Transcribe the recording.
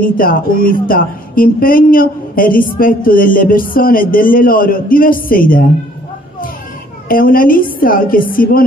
Umiltà, impegno e rispetto delle persone e delle loro diverse idee. È una lista che si pone.